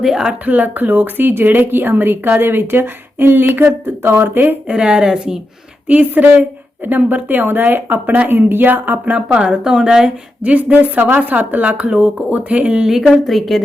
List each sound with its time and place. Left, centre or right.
0.0 s a woman's voice: centre
0.4 s speech: right
4.7 s a woman's voice: centre
5.9 s speech: right
9.1 s a woman's voice: centre
10.4 s speech: right
12.9 s a woman's voice: centre